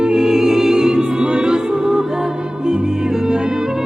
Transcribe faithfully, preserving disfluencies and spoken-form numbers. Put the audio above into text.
Дитинство, розлука і вірна любов.